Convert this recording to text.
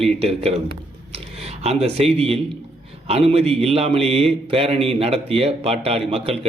வெளியிட்டிருக்கிறது. அந்த செய்தியில் அனுமதி இல்லாமலேயே பேரணி நடத்திய பாட்டாளி மக்கள்.